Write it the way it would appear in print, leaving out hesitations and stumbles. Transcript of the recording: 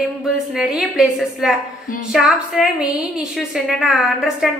Temples, நிறைய பிளேசஸ்ல, ஷாப்ஸ்ல main issues என்னன்னா understand.